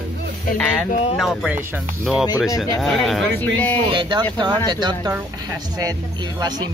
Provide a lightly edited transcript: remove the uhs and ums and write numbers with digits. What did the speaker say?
El médico And no operation. No operation. Ah. The doctor has said it was.